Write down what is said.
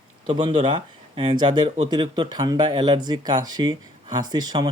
তো বন্ধুরা, যাদের অতিরিক্ত ঠান্ডা, অ্যালার্জি, কাশি, হাসির সমস্যা।